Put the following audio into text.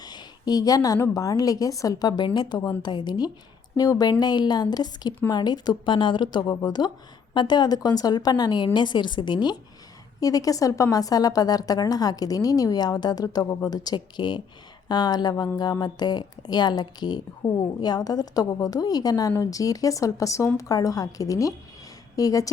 ಈಗ ನಾನು ಬಾಣಲಿಗೆ ಸ್ವಲ್ಪ ಬೆಣ್ಣೆ ತೊಗೊತಾ ಇದ್ದೀನಿ. ನೀವು ಬೆಣ್ಣೆ ಇಲ್ಲ ಅಂದರೆ ಸ್ಕಿಪ್ ಮಾಡಿ ತುಪ್ಪನಾದರೂ ತೊಗೋಬೋದು. ಮತ್ತು ಅದಕ್ಕೊಂದು ಸ್ವಲ್ಪ ನಾನು ಎಣ್ಣೆ ಸೇರಿಸಿದ್ದೀನಿ. ಇದಕ್ಕೆ ಸ್ವಲ್ಪ ಮಸಾಲ ಪದಾರ್ಥಗಳನ್ನ ಹಾಕಿದ್ದೀನಿ. ನೀವು ಯಾವುದಾದ್ರೂ ತೊಗೋಬೋದು, ಚಕ್ಕೆ, ಲವಂಗ ಮತ್ತು ಯಾಲಕ್ಕಿ, ಹೂವು ಯಾವುದಾದ್ರೂ ತೊಗೋಬೋದು. ಈಗ ನಾನು ಜೀರಿಗೆ ಸ್ವಲ್ಪ ಸೋಂಪು ಕಾಳು ಹಾಕಿದ್ದೀನಿ. ಈಗ.